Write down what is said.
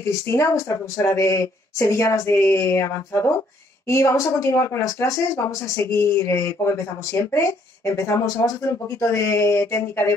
Cristina, vuestra profesora de sevillanas de avanzado, y vamos a continuar con las clases, vamos a seguir como empezamos siempre. Vamos a hacer un poquito de técnica de